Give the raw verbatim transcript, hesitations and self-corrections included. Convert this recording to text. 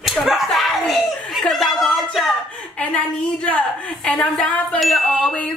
Come beside me, cause I want ya and I need ya and I'm down for you always.